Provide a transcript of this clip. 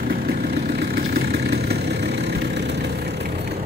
(no speech)